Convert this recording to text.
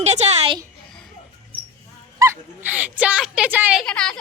তিনটে চাই, চারটে চাই এখানে।